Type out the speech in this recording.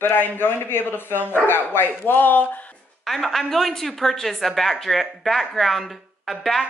But I'm going to be able to film with that white wall. I'm going to purchase a background.